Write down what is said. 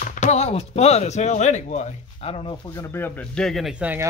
Well, that was fun as hell anyway. I don't know if we're going to be able to dig anything out.